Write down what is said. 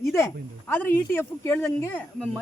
ಇದೆ. ಆದರೆ ETF ಕೇಳ್ದಂಗೆ.